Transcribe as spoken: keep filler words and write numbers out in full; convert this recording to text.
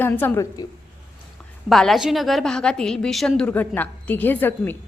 तिघांचा मृत्यू. बालाजीनगर भागातील भीषण दुर्घटना, तिघे जखमी.